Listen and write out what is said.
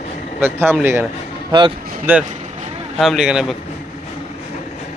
बघ थांबली का नाही? हक दर थांबली का नाही बघ.